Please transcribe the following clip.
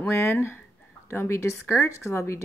Win, don't be discouraged, because I'll be